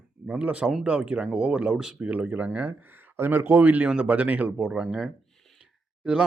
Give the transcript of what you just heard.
நல்லா சவுண்டாக வைக்கிறாங்க, ஓவர் லவுட் ஸ்பீக்கரில் வைக்கிறாங்க. அதேமாதிரி கோவில்லேயும் வந்து பஜனைகள் போடுறாங்க. இதெல்லாம்.